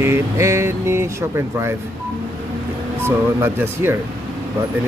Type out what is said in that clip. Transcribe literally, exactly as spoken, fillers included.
In any shop and drive. So not just here, but any.